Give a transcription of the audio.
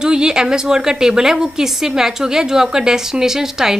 जो ये MS Word का टेबल है वो किससे मैच हो गया, जो आपका डेस्टिनेशन स्टाइल।